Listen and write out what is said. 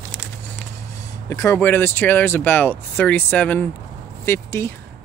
The curb weight of this trailer is about 3750.